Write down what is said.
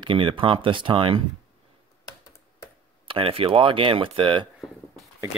Give me the prompt this time. And if you log in with the, again,